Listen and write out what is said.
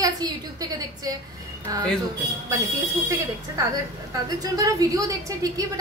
আছে ইউটিউব থেকে দেখছে, মানে ফেসবুক থেকে দেখছে, তাদের জন্য তারা ভিডিও দেখছে ঠিকই, বাট।